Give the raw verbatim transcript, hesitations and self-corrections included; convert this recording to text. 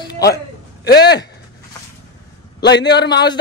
ए ल हिँड्दै गरौँ, आउँछु।